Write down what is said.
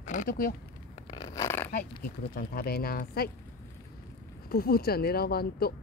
置いとくよ。はい、ギクロちゃん食べなさい。ポポちゃん狙わんと。